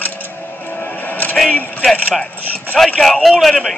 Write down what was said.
Team deathmatch. Take out all enemies.